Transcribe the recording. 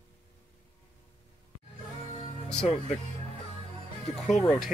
So the Quillro